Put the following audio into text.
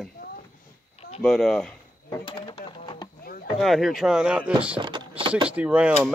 But out here trying out this 60 round.